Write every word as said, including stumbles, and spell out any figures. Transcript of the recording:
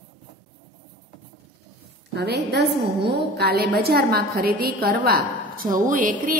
હવે દસમું, હું કાલે બજારમાં ખરીદી કરવા જવું એ ક્રિયા.